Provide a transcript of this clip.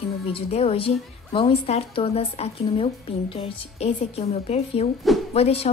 No vídeo de hoje vão estar todas aqui no meu Pinterest. Esse aqui é o meu perfil. Vou deixar